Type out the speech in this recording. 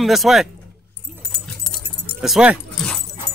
This way. This way.